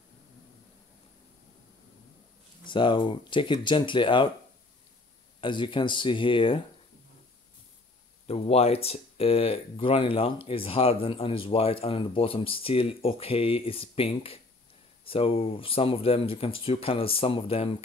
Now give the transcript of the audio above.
So take it gently out. As you can see here, the white granula is hardened and is white, and on the bottom still okay, it's pink. So some of them you can still kind of, some of them.